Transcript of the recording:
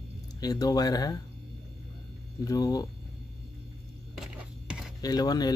ये दो वायर है जो L1